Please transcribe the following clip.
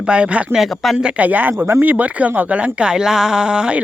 ไปพักแหน่ก็ปั่นจักรยานพุ้น มันมีเบิดเครื่องออกกำลังกายหลาย